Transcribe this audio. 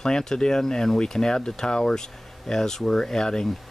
Plant it in, and we can add the towers as we're adding